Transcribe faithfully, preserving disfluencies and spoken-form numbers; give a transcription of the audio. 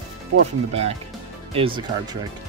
Four from the back is the card trick.